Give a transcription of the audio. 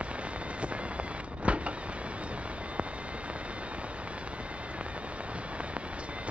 (no speech)